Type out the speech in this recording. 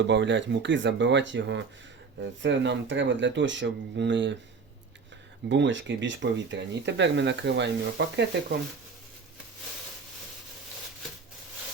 Додавати муки, забивати його. Це нам треба для того, щоб були булочки більш повітряні. І тепер ми накриваємо його пакетиком.